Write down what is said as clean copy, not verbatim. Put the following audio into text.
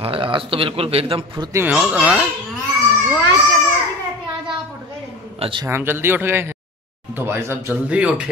आज तो बिल्कुल एकदम फुर्ती में हो तुम, हाँ? हाँ, वो आज रोज ही रहते, आज आप उठ गए जल्दी। अच्छा, हम जल्दी उठ गए हैं। तो भाई साहब जल्दी उठे।